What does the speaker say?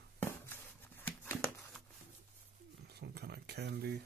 Some kind of candy.